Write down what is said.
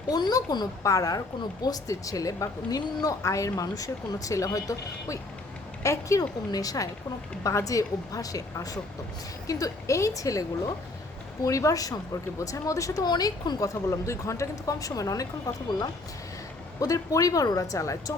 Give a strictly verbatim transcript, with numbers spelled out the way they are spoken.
অন্য কোনো পাড়ার কোনো বস্তির ছেলে বা নিম্ন আয়ের মানুষের কোনো ছেলে হয়তো ওই একই রকম নেশায়, কোনো বাজে অভ্যাসে আসক্ত, কিন্তু এই ছেলেগুলো পরিবার সম্পর্কে বোঝে। আমি ওদের সাথে অনেকক্ষণ কথা বললাম, দুই ঘন্টা কিন্তু কম সময় না, অনেকক্ষণ কথা বললাম। ওদের পরিবার ওরা চালায়।